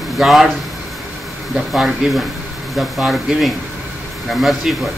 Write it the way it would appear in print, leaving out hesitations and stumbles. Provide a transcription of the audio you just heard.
God, the forgiven, the forgiving, the merciful.